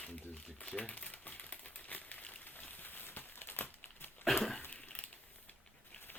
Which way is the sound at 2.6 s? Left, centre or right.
Left.